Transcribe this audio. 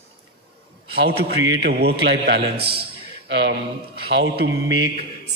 How to create a work-life balance, how to make